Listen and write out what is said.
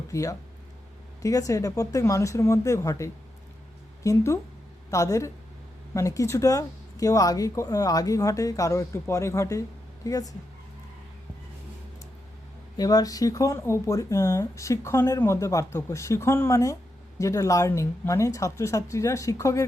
প্রক্রিয়া, ঠিক আছে? এটা প্রত্যেক মানুষের মধ্যে ঘটে, কিন্তু তাদের মানে কিছুটা কেউ আগে আগে ঘটে, কারো একটু পরে ঘটে, ঠিক আছে? এবার শিখন ও শিক্ষণের মধ্যে পার্থক্য। শিখন মানে যেটা লার্নিং, মানে ছাত্রছাত্রীরা শিক্ষকের